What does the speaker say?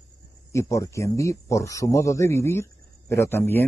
Y por su modo de vivir, pero también.